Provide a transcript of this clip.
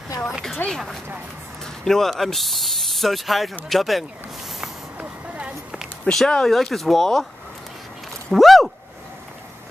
No, I can tell you how many times. You know what? I'm so tired from jumping. Oh, my bad. Michelle, you like this wall? Woo!